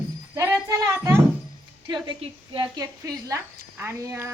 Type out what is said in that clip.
तर चला आता ठेवते केक फ्रीजला आणि.